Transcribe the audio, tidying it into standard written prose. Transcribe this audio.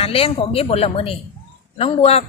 ารแลงของยายบนละมื้อนี้ ลางบัว